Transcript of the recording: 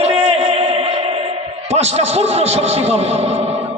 পাঁচটা পূর্ণ শক্তি পাবে।